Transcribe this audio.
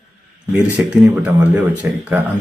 మీరు శక్తిని ఇవ్వటం వల్లే వచ్చాయి.